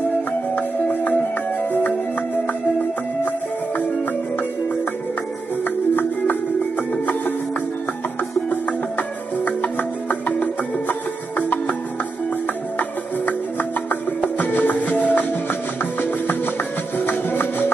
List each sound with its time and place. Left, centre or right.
0.6 s music: left
5.6 s music: left
8.5 s music: left
12.7 s music: left